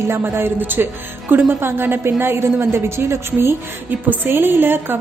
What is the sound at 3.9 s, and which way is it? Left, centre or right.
A woman's voice, right.